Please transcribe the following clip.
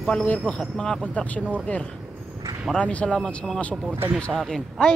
Follower ko at mga construction worker. Maraming salamat sa mga suporta nyo sa akin. Ay!